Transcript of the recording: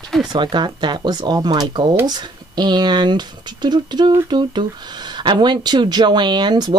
Okay, so I got that was all Michael's. And I went to Joann's.